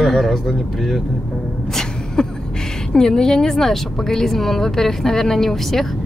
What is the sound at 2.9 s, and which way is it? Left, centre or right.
A woman's voice, centre.